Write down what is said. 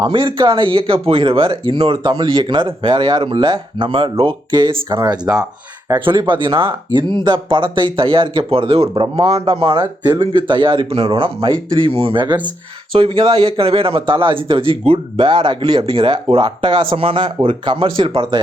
அமீர் கானை இயக்க போகிறவர் இன்னொரு தமிழ் இயக்குனர், வேற யாரும் இல்லை, நம்ம லோகேஷ் கனகராஜ் தான். ஆக்சுவலி பார்த்தீங்கன்னா இந்த படத்தை தயாரிக்க போகிறது ஒரு பிரம்மாண்டமான தெலுங்கு தயாரிப்பு நிறுவனம் மைத்ரி movie makers. So இவங்க தான் ஏற்கனவே நம்ம தல அஜித்தை வச்சு good bad ugly அப்படிங்கிற ஒரு அட்டகாசமான ஒரு கமர்ஷியல் படத்தை